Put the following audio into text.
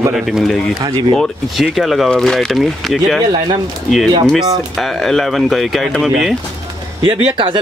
Variety मिल जाएगी। हाँ जी भैया। और ये क्या लगा हुआ है भैया आइटम? ये क्या है? लाइनम, ये मिस 11 का ये क्या आइटम है भैया? ये भैया काजल।